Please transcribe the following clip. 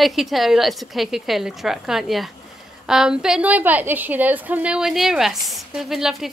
Okie Terry likes the Coca-Cola truck, aren't you? Bit annoyed about it this year though, it's come nowhere near us. It would have been lovely.